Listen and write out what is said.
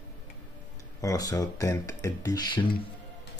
Also 10th edition.